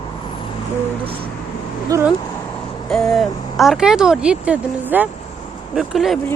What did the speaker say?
Durun. Arkaya doğru ittirdiğinizde dökülebiliyor.